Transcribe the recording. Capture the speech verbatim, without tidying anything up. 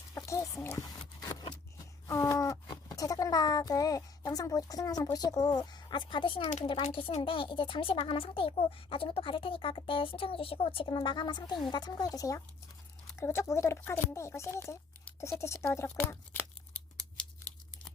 이렇게 있습니다. 어, 제작 름박을 영상 보, 구성 영상 보시고 아직 받으시냐는 분들 많이 계시는데 이제 잠시 마감한 상태이고 나중에 또 받을 테니까 그때 신청해주시고 지금은 마감한 상태입니다. 참고해주세요. 그리고 쭉 무기돌이 포카드인데 이거 시리즈 두 세트씩 넣어드렸고요.